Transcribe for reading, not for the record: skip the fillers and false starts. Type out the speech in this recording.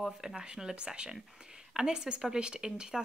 of a National Obsession. And this was published in